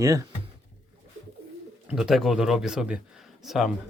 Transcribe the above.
Nie? Do tego dorobię sobie sam.